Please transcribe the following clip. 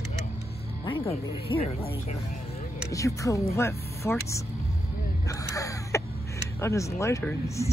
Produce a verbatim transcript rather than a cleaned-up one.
I ain't gonna be here later. You put wet farts on his lighter.